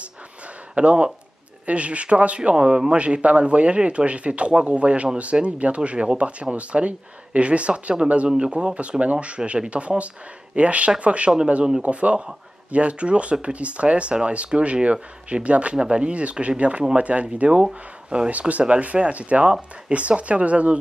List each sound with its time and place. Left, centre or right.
0.7 s speech: right
2.5 s speech: centre